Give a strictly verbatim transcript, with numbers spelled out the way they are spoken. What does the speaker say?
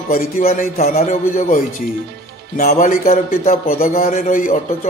କରିଥିବା ନେଇ ଥାନାରେ ଅଭିଯୋଗ ହୋଇଛି। ନାବାଳିକାର ପିତା ପଦଗାଁରେ ରହି ଅଟୋ।